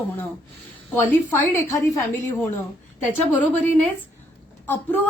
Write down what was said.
होणं, क्वालिफाईड एखादी फॅमिली होणं, त्याच्या बरोबरीनेच अप्रुव्हल.